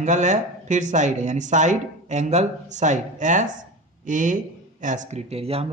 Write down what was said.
Angle है फिर side है, यानी side angle side, SAS criteria हम।